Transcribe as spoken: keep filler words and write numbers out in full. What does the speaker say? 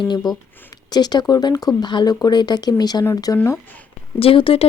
নিব। চেষ্টা করবেন খুব ভালো করে এটাকে মেশানোর জন্য, যেহেতু এটা।